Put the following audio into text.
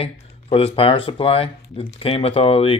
For this power supply. It came with all the